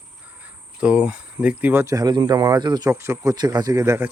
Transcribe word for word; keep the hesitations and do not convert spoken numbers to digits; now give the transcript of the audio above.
তো দেখতেই পাচ্ছ হ্যালোজিনটা মারা আছে, তো চকচক করছে, কাছে গিয়ে দেখাচ্ছি।